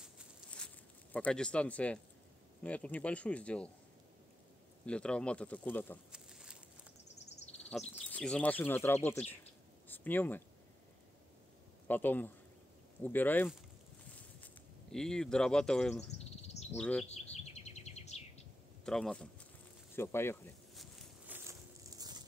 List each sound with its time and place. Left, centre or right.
0.0 s a sound: centre
1.1 s speech: centre
4.8 s speech: centre
7.1 s a sound: left
8.0 s speech: centre
11.9 s speech: centre
14.1 s a sound: centre
16.7 s speech: centre
17.0 s bird vocalization: left
18.9 s speech: centre
20.0 s insect: centre
21.5 s a sound: centre